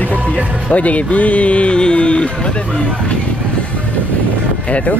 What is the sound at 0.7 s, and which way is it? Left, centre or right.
Speech, left.